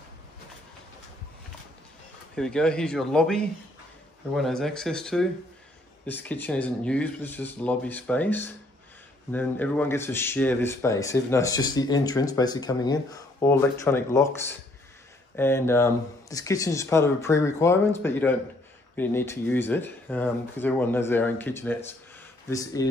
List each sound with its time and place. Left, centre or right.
2.3 s speech: centre